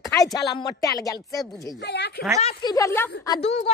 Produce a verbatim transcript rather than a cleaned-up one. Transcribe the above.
खाइ छला मोटायल गेल से बुझैया। आखिर बात की भेल यौ? आ दू गो।